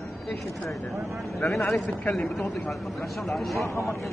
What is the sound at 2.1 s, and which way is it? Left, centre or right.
Speech, centre.